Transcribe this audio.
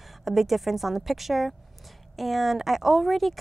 A big difference on the picture. And I already